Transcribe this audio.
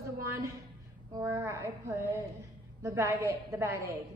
The one where I put the bad egg.